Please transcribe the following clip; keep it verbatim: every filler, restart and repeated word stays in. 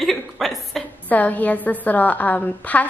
So he has this little um, pus.